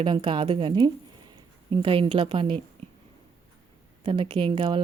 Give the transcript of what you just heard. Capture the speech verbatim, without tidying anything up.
కాదు కానీ ఇంకా ఇంట్లో పని, తనకి ఏం కావాలో.